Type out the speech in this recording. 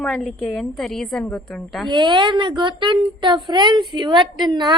ಮಾಡ್ಲಿಕ್ಕೆ ಎಂತ ರೀಸನ್ ಗೊತ್ತುಂಟಾ? ಏನು ಗೊತ್ತುಂಟ ಫ್ರೆಂಡ್ಸ್, ಇವತ್ತು.